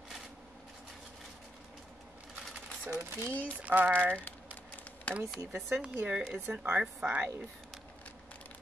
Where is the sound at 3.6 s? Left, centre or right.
Right.